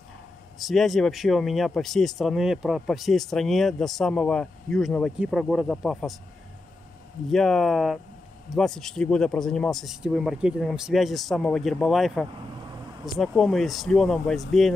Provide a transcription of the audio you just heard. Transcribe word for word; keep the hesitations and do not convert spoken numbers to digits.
Связи вообще у меня по всей стране, по всей стране до самого Южного Кипра, города Пафос. Я двадцать четыре года прозанимался сетевым маркетингом, связи с самого Гербалайфа, знакомый с Леоном Вайсбейном.